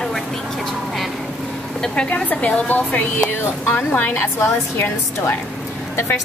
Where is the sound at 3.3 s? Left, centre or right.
Left.